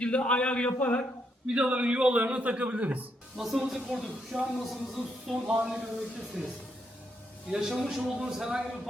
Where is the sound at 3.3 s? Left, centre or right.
Centre.